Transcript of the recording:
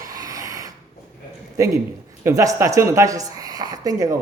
땡깁니다. 그럼 저는 다시 싹 땡겨가고.